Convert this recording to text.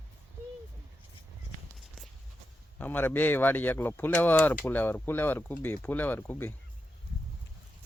અમારે બે વાડી એકલો ફુલેવર ફુલેવર ફુલેવર કુબી ફુલેવર કુબી.